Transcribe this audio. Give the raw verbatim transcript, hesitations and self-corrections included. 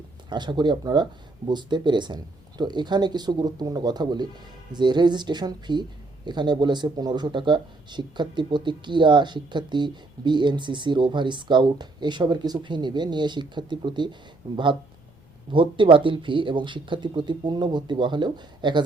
আশা করি আপনারা বুঝতে পেরেছেন। তো এখানে কিছু গুরুত্বপূর্ণ কথা বলি যে রেজিস্ট্রেশন ফি এখানে বলেছে পনেরোশো টাকা, শিক্ষার্থী প্রতি ক্রীড়া শিক্ষার্থী, BNCC, rover scout এইসবের কিছু ফি নিবে, নিয়ে শিক্ষার্থী প্রতি ভাত ভর্তি বাতিল ফি এবং শিক্ষার্থী প্রতি পূর্ণ ভর্তি বহালেও এক হাজার।